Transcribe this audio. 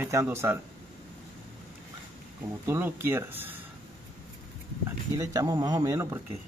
Echando sal, como tú lo quieras. Aquí le echamos más o menos porque